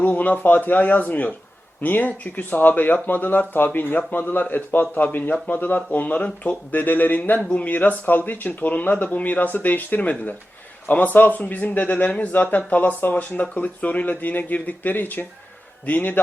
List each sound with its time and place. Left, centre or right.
0.0 s speech: left